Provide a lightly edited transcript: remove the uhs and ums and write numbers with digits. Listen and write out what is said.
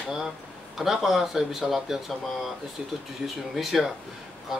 Nah, kenapa saya bisa latihan sama Institut Jiu-Jitsu Indonesia?